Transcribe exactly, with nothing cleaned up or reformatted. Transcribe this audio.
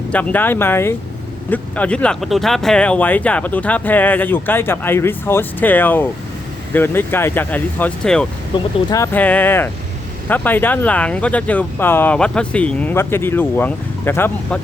จำได้ไหม นึกเอายึดหลักประตูท่าแพเอาไว้จ้ะประตูท่าแพจะอยู่ใกล้กับ Iris Hostel เดินไม่ไกลจาก Iris Hostel ตรงประตูท่าแพ ถ้าไปด้านหลังก็จะเจอเอ่อวัดพระสิงห์วัดเจดีย์หลวง แต่ถ้า